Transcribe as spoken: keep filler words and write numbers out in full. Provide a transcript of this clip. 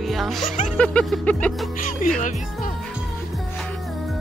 We, um, we love you.